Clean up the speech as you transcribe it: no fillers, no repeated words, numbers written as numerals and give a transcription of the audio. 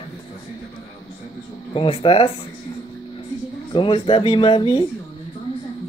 ¿Cómo estás? ¿Cómo está mi mami?